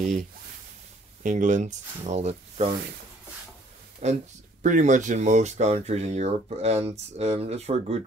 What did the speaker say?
England, and all that kind, and pretty much in most countries in Europe, and that's for a good